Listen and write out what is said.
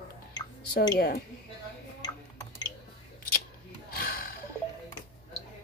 So yeah.